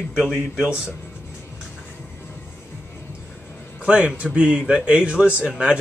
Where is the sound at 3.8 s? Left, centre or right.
Centre.